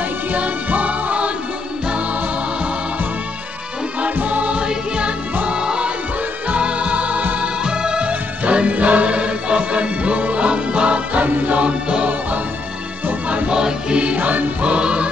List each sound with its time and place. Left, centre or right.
0.3 s music: right
4.0 s music: right
7.3 s music: centre
8.1 s music: right
13.3 s music: right
14.1 s music: right
14.6 s music: right